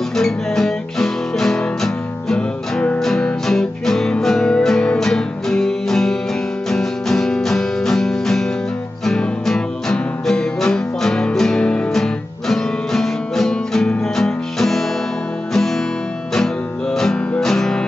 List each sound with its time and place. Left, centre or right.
0.2 s guitar: centre
3.0 s music: centre